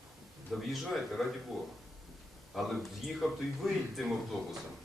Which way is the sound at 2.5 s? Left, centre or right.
Centre.